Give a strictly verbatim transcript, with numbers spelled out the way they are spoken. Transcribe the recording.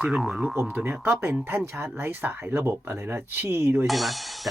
ที่เป็นเหมือนลูกอมตัวเนี้ยก็เป็นแท่นชาร์จไร้สายระบบอะไรนะชี่ด้วยใช่ไหมแต่